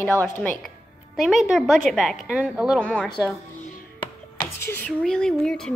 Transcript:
To make. They made their budget back and a little more, so it's just really weird to